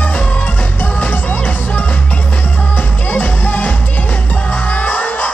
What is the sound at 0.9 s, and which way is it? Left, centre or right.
Music, left.